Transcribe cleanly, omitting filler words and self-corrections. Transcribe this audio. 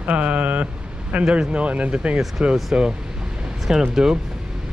And there is no one, and the thing is closed, so it's kind of dope.